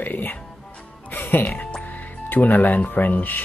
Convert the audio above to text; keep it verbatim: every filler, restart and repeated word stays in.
Tuna Land French.